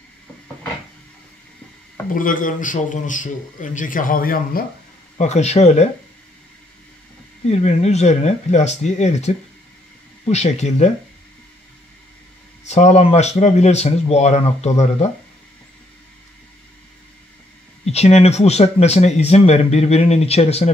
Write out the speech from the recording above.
Burada görmüş olduğunuz şu önceki havyamla bakın şöyle birbirinin üzerine plastiği eritip bu şekilde sağlamlaştırabilirsiniz bu ara noktaları da. İçine nüfus etmesine izin verin. Birbirinin içerisine.